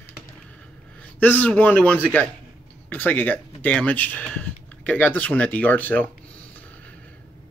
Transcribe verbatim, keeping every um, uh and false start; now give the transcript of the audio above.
This is one of the ones that got, looks like it got damaged. I got this one at the yard sale.